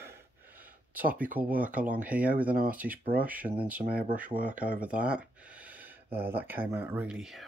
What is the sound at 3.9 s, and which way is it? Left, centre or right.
Speech, right.